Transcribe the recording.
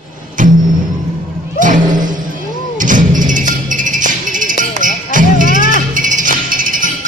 अरे वाह।